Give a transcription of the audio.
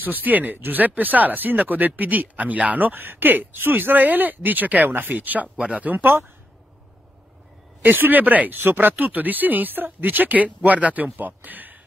Sostiene Giuseppe Sala, sindaco del PD a Milano, che su Israele dice che è una feccia, guardate un po', e sugli ebrei, soprattutto di sinistra, dice che, guardate un po'.